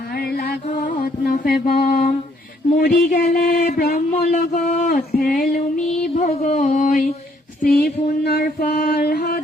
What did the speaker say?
Ar lagot no pebong. Muri gele Brahmo logot pelumi bhogoi, si punnor phol.